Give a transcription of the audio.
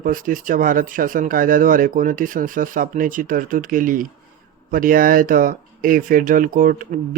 35च्या भारत शासन कायद्याद्वारे कोणती संस्था स्थापनेची तरतूद केली? पर्याय आहेत: ए, फेडरल कोर्ट.